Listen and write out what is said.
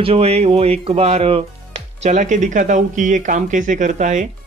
जो है वो एक बार चला के दिखाता हूँ कि ये काम कैसे करता है।